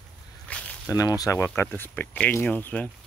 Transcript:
Tenemos aguacates pequeños, ¿ven?